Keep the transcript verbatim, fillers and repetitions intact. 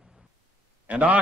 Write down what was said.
And our